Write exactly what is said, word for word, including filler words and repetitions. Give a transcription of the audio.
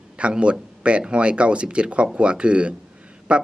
ທັງໝົດ ແປດຮ້ອຍເກົ້າສິບເຈັດ ຄອບຄົວຄື ປະ